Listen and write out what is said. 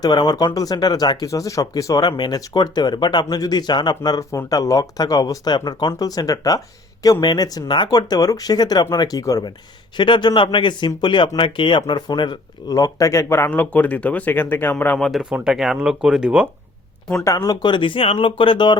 পারে, আমার কন্ট্রোল সেন্টারে যা কিছু আছে সব কিছু ওরা ম্যানেজ করতে পারে। বাট আপনি যদি চান আপনার ফোনটা লক থাকা অবস্থায় আপনার কন্ট্রোল সেন্টারটা কেউ ম্যানেজ না করতে পারুক, সেক্ষেত্রে আপনারা কি করবেন? সেটার জন্য আপনাকে সিম্পলি আপনাকে আপনার ফোনের লকটাকে একবার আনলক করে দিতে হবে। সেখান থেকে আমরা আমাদের ফোনটাকে আনলক করে দিব। ফোনটা আনলক করে দিছি। আনলক করে দেওয়ার